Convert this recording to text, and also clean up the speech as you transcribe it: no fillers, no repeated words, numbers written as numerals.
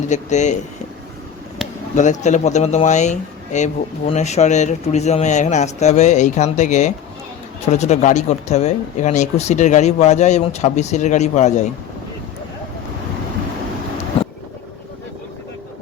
দেখতে দেখতে হলে প্রথমে তোমায় এই ভুবনেশ্বরের ট্যুরিজমে এখানে আসতে হবে। এইখান থেকে ছোটো ছোটো গাড়ি করতে হবে। এখানে 21 সিটের গাড়ি পাওয়া যায় এবং 26 সিটের গাড়ি পাওয়া যায়।